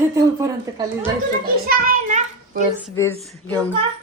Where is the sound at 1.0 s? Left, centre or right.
Right.